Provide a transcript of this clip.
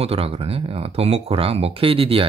그러네. 도모코랑 뭐 KDDI.